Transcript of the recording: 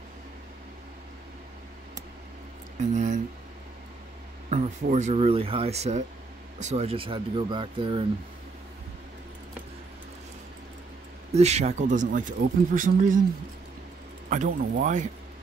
And then number 4 is a really high set, so I just had to go back there, and this shackle doesn't like to open for some reason. I don't know why.